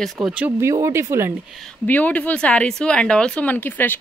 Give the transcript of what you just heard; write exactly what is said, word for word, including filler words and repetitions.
చేసుకోవచ్చు. బ్యూటిఫుల్ అండి, beautiful saris. And also మనకి ఫ్రెష్.